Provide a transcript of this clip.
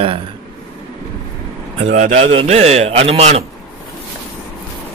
அதாவது வந்து அனுமானம்.